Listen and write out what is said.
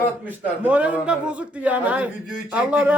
Atmışlardır Moralim de kalanları. bozuktu yani. Hadi videoyu çektik. Allah.